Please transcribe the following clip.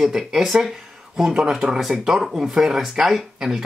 7S junto a nuestro receptor, un FrSky, en el